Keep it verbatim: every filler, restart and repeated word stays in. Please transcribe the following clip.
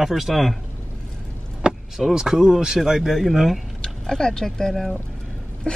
My first time. So it was cool and shit like that, you know. I gotta check that out.